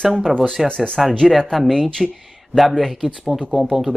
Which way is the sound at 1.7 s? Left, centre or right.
Centre.